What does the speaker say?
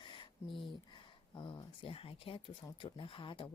มี เสียหายแค่จุด2จุดนะคะแต่